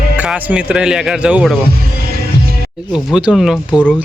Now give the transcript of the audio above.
ખાસ મિત્ર એટલે આગળ જવું પડે. ઊભું હતું ને પૂરું.